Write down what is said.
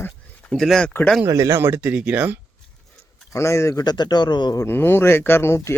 இதில் கிடங்கள் எல்லாம் எடுத்திருக்கிறேன். ஆனால் இது கிட்டத்தட்ட ஒரு 100 ஏக்கர் 100.